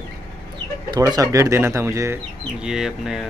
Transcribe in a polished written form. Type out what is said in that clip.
थोड़ा सा अपडेट देना था मुझे। ये अपने।